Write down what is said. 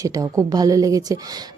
সেটাও খুব ভালো লেগেছে।